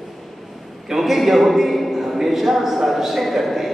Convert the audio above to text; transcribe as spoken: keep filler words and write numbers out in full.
क्योंकि यहूदी हमेशा साजिशें करते हैं।